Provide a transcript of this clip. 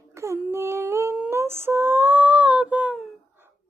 கண்ணில் என்ன சோகம்?